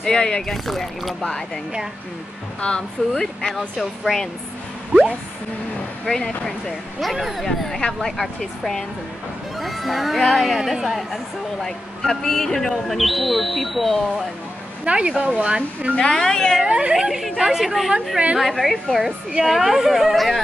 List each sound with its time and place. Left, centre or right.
0.0 s speech: centre
2.6 s speech: left
3.1 s speech: centre
6.0 s speech: centre
7.0 s speech: centre
7.4 s speech: centre
11.6 s speech: centre
14.9 s speech: centre
16.0 s speech: centre
16.6 s speech: right
16.9 s speech: centre